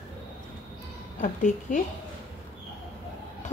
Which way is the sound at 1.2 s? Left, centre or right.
Left.